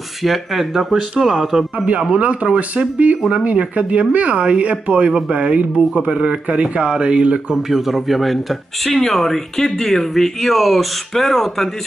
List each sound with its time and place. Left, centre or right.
0.2 s speech: centre
2.1 s speech: right
7.5 s speech: centre